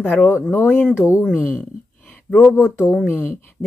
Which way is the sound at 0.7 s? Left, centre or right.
Left.